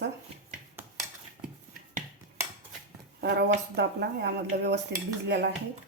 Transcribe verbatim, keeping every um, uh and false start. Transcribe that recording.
रवासुद्धा आपला यामधला व्यवस्थित भिजलेला आहे.